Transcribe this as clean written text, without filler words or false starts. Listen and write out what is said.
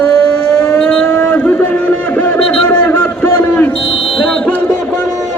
জিতে গেল। করে গাবতলী।